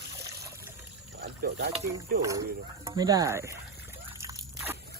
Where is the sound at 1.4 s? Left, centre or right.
Right.